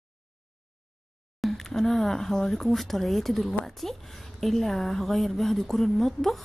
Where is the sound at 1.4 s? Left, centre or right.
Centre.